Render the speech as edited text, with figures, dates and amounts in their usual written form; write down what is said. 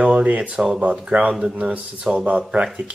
It's all about groundedness. It's all about practicality.